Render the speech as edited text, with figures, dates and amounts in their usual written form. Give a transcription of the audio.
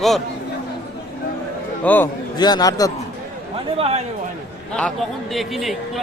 ও জুয়ান 8 দাঁত। তখন দেখি নেই।